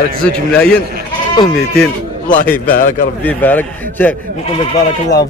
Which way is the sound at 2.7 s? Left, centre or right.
Left.